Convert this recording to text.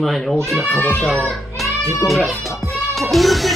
前に大きなかぼちゃを10個ぐらいですか。